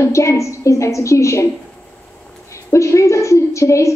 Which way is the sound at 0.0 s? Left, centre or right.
Left.